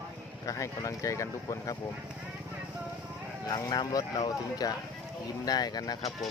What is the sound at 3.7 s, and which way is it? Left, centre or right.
Speech, left.